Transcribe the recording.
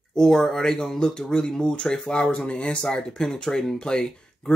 Or are they going to look to really move Trey Flowers on the inside to penetrate and play